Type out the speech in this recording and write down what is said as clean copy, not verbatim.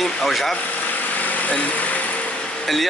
أو جعب.